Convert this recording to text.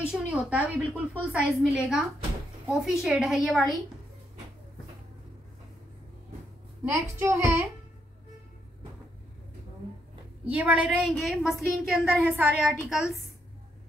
Issue नहीं होता है, ये बिल्कुल फुल साइज मिलेगा। कॉफी शेड है ये वाली। नेक्स्ट जो है ये वाले रहेंगे, मसलिन के अंदर है सारे आर्टिकल्स।